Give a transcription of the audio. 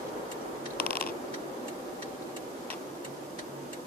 (no speech)